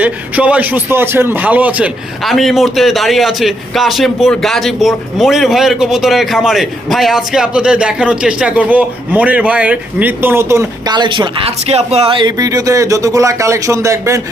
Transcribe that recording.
সবাই সুস্থ আছেন, ভালো আছেন। আমি এই মুহূর্তে দাঁড়িয়ে আছি কাশিমপুর গাজীপুর মনির ভাইয়ের কবুতরের খামারে। ভাই, আজকে আপনাদের দেখানোর চেষ্টা করব মনির ভাইয়ের নিত্য নতুন কালেকশন। আজকে আপনারা এই ভিডিওতে যতগুলা কালেকশন দেখবেন